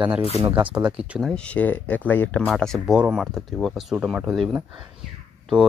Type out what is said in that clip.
আর কি কোনো গাছপালা কিচ্ছু নাই, সে একলাই একটা মাঠ আছে, বড় মাঠ থাকতে হইব, ছোটো মাঠ হলে না। তো।